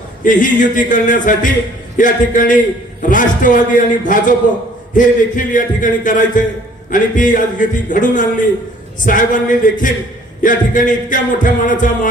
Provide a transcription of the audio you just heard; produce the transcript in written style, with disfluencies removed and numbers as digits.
की ही युती करण्यासाठी या ठिकाणी राष्ट्रवादी आणि भाजप हे देखील या ठिकाणी करायचंय आणि ती आज युती घडून आणली. साहेबांनी देखील या ठिकाणी इतक्या मोठ्या मानाचा.